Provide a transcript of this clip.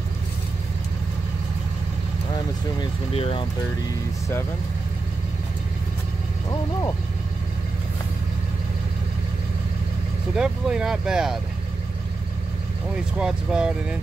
I'm assuming it's gonna be around 37. Oh no. So definitely not bad. Only squats about an inch.